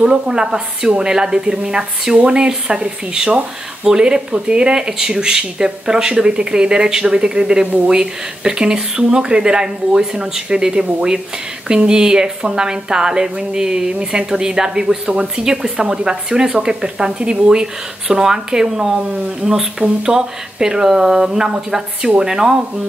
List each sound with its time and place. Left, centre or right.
0.0 s speech: centre
7.6 s speech: right
7.9 s speech: centre